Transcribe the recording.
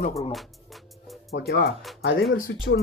கொடுக்கணும். ஓகேவா? அதேமாதிரி சுவிட்ச் ஒன்று.